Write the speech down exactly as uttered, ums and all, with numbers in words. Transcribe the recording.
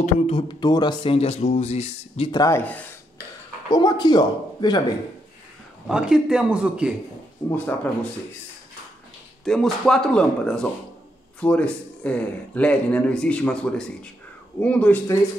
Outro interruptor acende as luzes de trás. Como aqui, ó. Veja bem. Aqui temos o quê? Vou mostrar para vocês. Temos quatro lâmpadas, ó. Flores, é, L E D, né? Não existe mais fluorescente. Um, dois, três,